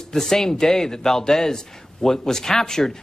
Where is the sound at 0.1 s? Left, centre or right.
Centre.